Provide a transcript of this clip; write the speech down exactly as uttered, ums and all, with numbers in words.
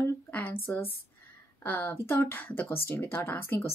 Answers uh, without the question, without asking question.